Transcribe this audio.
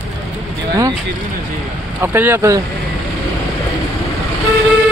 अकेले अकेले।